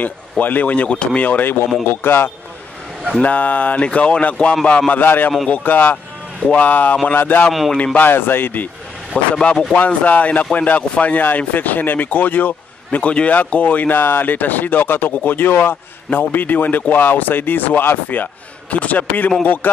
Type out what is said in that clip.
Wale wenye kutumia uraibu wa mongokaa, na nikaona kwamba madhara ya mongokaa kwa mwanadamu ni mbaya zaidi, kwa sababu kwanza inakwenda kufanya infection ya mikojo, mikojo yako inaleta shida wakati wa kukojoa na hubidi uende kwa usaidizi wa afya. Kitu cha pili, mongokaa.